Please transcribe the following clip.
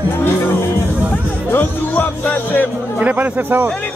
¿Qué le parece el sabor?